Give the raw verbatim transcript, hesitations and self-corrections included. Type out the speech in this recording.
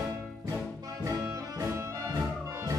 (no speech)